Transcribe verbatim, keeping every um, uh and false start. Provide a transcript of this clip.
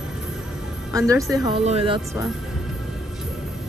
Under si Holloway, that's why.